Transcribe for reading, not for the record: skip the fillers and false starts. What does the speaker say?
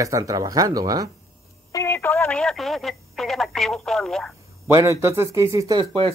Están trabajando, ¿ah? Sí, todavía, sí, siguen activos todavía. Bueno, entonces, ¿qué hiciste después?